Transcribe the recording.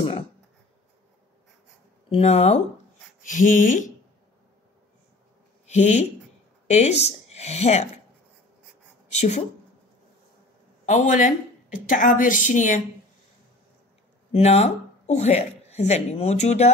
Now he is here. شوفوا، أولا التعابير شنية؟ Now و here هذني موجودات.